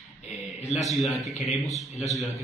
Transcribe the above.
Es la ciudad que queremos, es la ciudad que